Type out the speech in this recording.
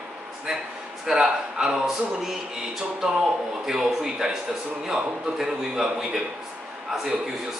ですね。ですからすぐにちょっとの手を拭いたりするには本当手ぬぐいは向いてるんです。汗を吸収す